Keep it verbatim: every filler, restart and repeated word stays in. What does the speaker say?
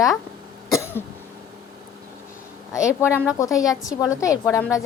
এরপর আমরা কোথায় যাচ্ছি বলো তো? এরপর আমরা।